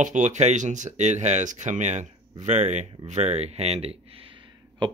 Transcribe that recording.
Multiple occasions, it has come in very, very handy. Hope